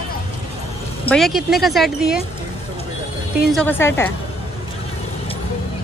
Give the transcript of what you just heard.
भैया कितने का सेट दिए? 300 का सेट है।